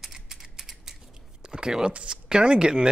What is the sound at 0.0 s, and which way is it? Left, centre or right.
Scissors, centre.